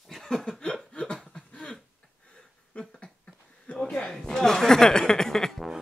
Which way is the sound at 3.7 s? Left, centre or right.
Left.